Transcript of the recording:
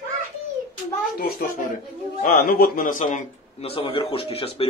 Что смотри? А, ну вот мы на самом верхушке. Сейчас.